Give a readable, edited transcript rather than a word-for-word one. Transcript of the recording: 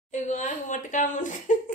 एगो आँख मटका मटका।